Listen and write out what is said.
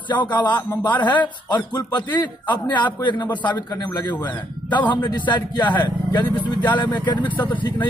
समस्याओं का अंबार है और कुलपति अपने आप को एक नंबर साबित करने में लगे हुए हैं। तब हमने डिसाइड किया है यदि विश्वविद्यालय में एकेडमिक सत्र ठीक नहीं।